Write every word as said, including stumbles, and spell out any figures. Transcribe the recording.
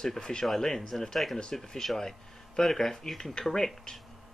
Super fisheye lens and have taken a super fisheye photograph, you can correct.